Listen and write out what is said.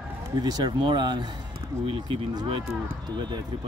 We deserve more and we will keep in this way to get the 3.